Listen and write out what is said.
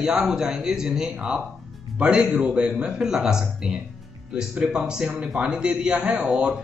तैयार हो जाएंगे, जिन्हें आप बड़े ग्रो बैग में फिर लगा सकते हैं। तो स्प्रे पंप से हमने पानी दे दिया है और।